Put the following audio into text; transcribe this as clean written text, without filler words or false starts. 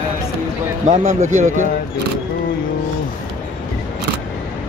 Ma'am ma'am, रुकिए रुकिए।